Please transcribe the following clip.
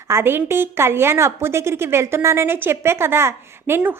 అదేంటి కళ్యాణ్ అప్పు దగ్గరికి వెళ్తున్నాననే చెప్పే కదా నిన్ను.